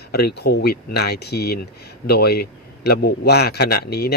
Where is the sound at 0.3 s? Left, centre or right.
Left.